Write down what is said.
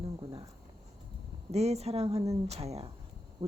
내 사랑하는 자야.